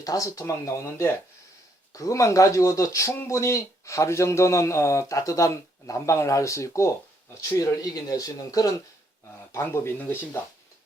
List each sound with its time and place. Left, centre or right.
0.0 s speech: left
1.9 s speech: left
7.6 s speech: left
9.5 s speech: left